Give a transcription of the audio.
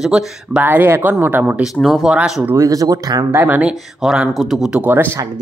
গেছে। বাইরে এখন মোটামুটি স্নো পড়া শুরু হয়ে গেছে, ঠান্ডায় মানে হরান কুতু কুতু করে শাক।